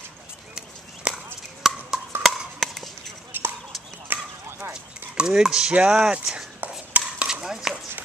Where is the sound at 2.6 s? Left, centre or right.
Centre.